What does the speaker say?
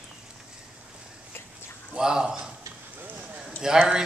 Wow. The irony.